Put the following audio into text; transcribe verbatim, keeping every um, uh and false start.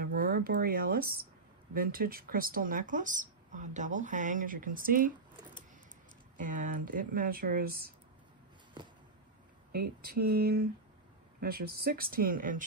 Aurora Borealis vintage crystal necklace, a double hang, as you can see, and it measures eighteen, measures sixteen inches.